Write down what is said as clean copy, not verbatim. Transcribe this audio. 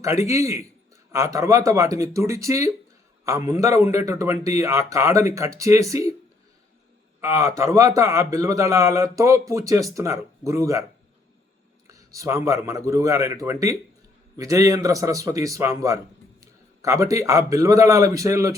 కడిగి ఆ తర్వాత వాటిని తుడిచి ఆ ముందర ఉండేటటువంటి ఆ కాడని కట్ చేసి ఆ తర్వాత ఆ బిల్వదళాలతో పూజ చేస్తున్నారు గురువుగారు, స్వామివారు, మన గురువుగారు అయినటువంటి విజయేంద్ర సరస్వతి స్వామివారు. కాబట్టి ఆ బిల్వదళాల విషయంలో.